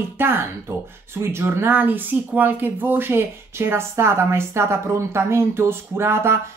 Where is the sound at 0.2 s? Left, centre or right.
Right.